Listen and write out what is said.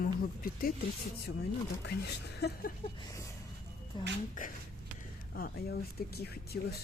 Могло б піти 37-й, ну так, звісно. Так. А я ось такі хотіла.